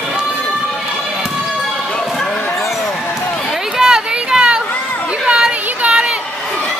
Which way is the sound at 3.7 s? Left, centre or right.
Centre.